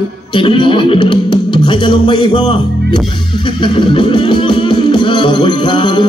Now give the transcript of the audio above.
แค่นี้พอ ใครจะลงมาอีกวะ ขอบคุณครับ